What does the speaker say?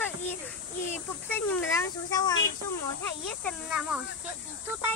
I poprzednim razem słyszałam szum morza i jestem na moście i tutaj.